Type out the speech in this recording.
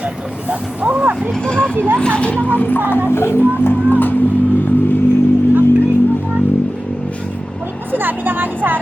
Oo nga, break na nga sila. Sabi na nga ni Sarah, di na nga. Ang break na nga. Kulit mo, sinabi na nga ni Sarah.